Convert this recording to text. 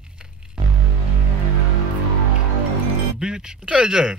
Bitch. JJ.